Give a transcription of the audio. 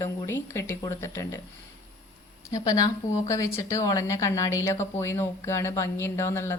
കൂടി കെട്ടിക്കൊടുത്തിട്ടുണ്ട്. അപ്പോൾ ദാ പൂവൊക്കെ വെച്ചിട്ട് ഓളെന്നെ കണ്ണാടിയിലൊക്കെ പോയി നോക്കുകയാണ് ഭംഗിയുണ്ടോ എന്നുള്ളത്.